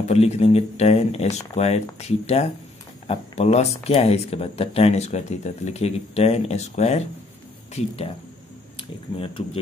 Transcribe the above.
पर लिख देंगे tan square theta, अब प्लस क्या है इसके बाद, तो tan square theta, तो लिखिए कि tan square theta. एक मिनट रुक जाइए।